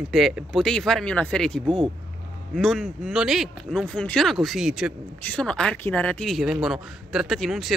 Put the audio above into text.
Potevi farmi una serie TV. Non funziona così. Cioè, ci sono archi narrativi che vengono trattati in un secondo.